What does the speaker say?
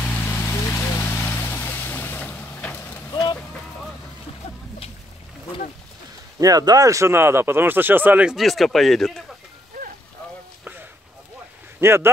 Не, дальше надо, потому что сейчас Алекс Диско поедет. Нет,